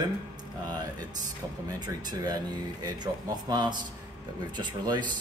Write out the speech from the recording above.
It's complementary to our new airdrop moth mast that we've just released.